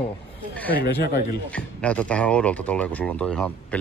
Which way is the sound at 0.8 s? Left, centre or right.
Left.